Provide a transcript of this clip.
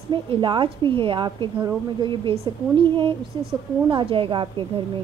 इसमें इलाज भी है। आपके घरों में जो ये बेसकूनी है उससे सुकून आ जाएगा आपके घर में।